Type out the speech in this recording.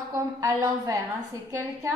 Comme à l'envers, hein, c'est quelqu'un.